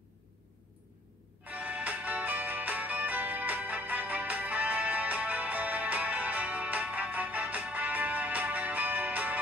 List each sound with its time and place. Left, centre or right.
1.5 s music: right